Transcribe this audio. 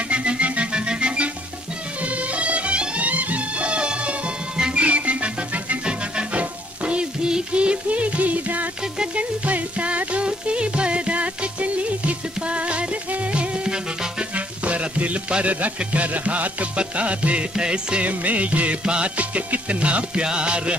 ये भीगी भीगी रात गगन पर तारों की बारात चली किस पार है। जरा दिल पर रख कर हाथ बता दे ऐसे में ये बात के कितना प्यार।